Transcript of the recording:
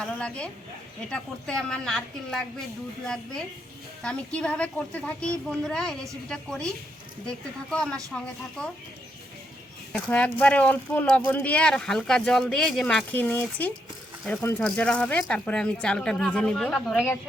ভালো লাগে। এটা করতে আমার নারকেল লাগবে, দুধ লাগবে। তা আমি কিভাবে করতে থাকি বন্ধুরা, এই রেসিপিটা করি, দেখতে থাকো, আমার সঙ্গে থাকো। দেখো একবারে অল্প লবণ দিয়ে আর হালকা জল দিয়ে যে মাখিয়ে নিয়েছি, এরকম ঝরঝরা হবে। তারপরে আমি চালটা ভেজে নিব। ধরে গেছে।